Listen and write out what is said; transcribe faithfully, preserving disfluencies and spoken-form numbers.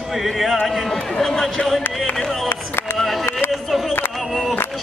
Швырять, он начал меня ласкать, из угла в угол.